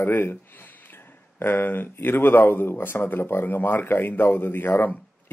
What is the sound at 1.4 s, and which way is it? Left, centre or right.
Speech, left.